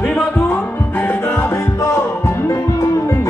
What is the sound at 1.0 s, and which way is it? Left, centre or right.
Music, left.